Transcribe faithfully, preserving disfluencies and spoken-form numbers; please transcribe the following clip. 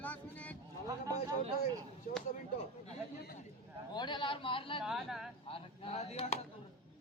मला शेवटचा शेवटचा मिनिट.